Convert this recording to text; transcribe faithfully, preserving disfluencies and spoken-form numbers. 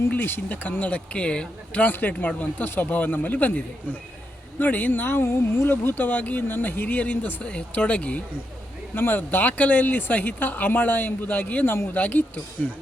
ಇಂಗ್ಲೀಷಿಂದ ಕನ್ನಡಕ್ಕೆ ಟ್ರಾನ್ಸ್ಲೇಟ್ ಮಾಡುವಂಥ ಸ್ವಭಾವ ನಮ್ಮಲ್ಲಿ ಬಂದಿದೆ. ನೋಡಿ, ನಾವು ಮೂಲಭೂತವಾಗಿ ನನ್ನ ಹಿರಿಯರಿಂದ ಸ ತೊಡಗಿ ನಮ್ಮ ದಾಖಲೆಯಲ್ಲಿ ಸಹಿತ ಅಮಳ ಎಂಬುದಾಗಿಯೇ ನಮೂದಾಗಿತ್ತು.